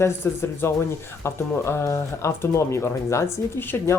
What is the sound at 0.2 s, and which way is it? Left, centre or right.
Speech, left.